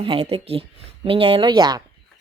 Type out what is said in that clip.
ให้แต่กี้แม่ใหญ่เราอยาก